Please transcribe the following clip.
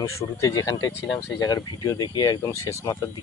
আমি শুরুতে যেখানটায় ছিলাম সেই জায়গার ভিডিও দেখিয়ে একদম শেষ মাথার দিকে।